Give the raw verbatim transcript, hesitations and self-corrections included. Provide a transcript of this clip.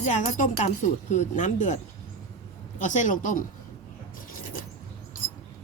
ยาก็ต้มตามสูตรคือน้ำเดือด เอาเส้นลงต้ม